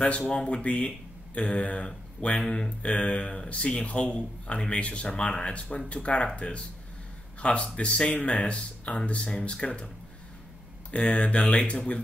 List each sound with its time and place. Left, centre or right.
0.3 s speech: left
2.4 s speech: centre
2.8 s speech: left
10.9 s speech: left